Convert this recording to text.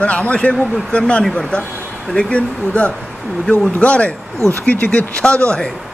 आमाशय को कुछ करना नहीं पड़ता, लेकिन जो उद्गार है उसकी चिकित्सा जो है।